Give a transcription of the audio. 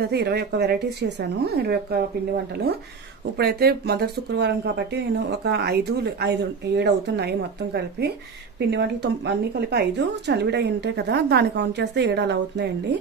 అయితే 21 వెరైటీస్ చేశాను, 21 పిండి వంటలు. ఇప్పుడైతే మొదటి శుక్రవారం కాబట్టి నేను ఒక 5 7 అవుతున్నాయి మొత్తం కలిపి పిండి వంటలు అన్నీ కలిపి 5 చలివిడ ఉంటాయి కదా, దాన్ని కౌంట్ చేస్తే 7 అలా అవుతున్నాయండి.